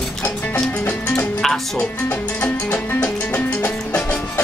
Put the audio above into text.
Aso.